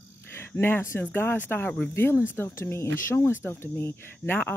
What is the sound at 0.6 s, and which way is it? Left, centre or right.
Speech, left.